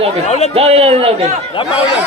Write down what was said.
जाऊ दे, जाऊ दे, जाऊ दे, जाऊ दे.